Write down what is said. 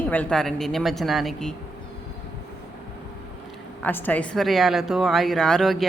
వెళ్తారండి నిమజ్జనానికి. అష్ట ఐశ్వర్యాలతో ఆయుర ఆరోగ్య.